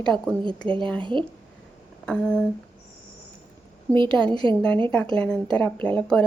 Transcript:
टाकून घेतलेले आहे. मीठ आणि शेंगदाणे टाकल्यानंतर आपल्याला परत.